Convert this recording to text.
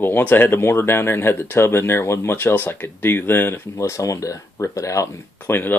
But once I had the mortar down there and had the tub in there, wasn't much else I could do then, unless I wanted to rip it out and clean it up.